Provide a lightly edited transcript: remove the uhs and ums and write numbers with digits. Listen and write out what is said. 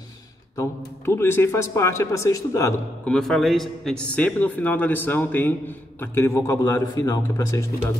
Então, tudo isso aí faz parte, é para ser estudado. Como eu falei, a gente sempre no final da lição tem aquele vocabulário final que é para ser estudado.